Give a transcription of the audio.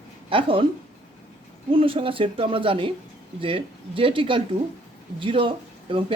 এখন পূর্ণ সংখ্যা সেট তো আমরা জানি যে Z equal to 0 এবং।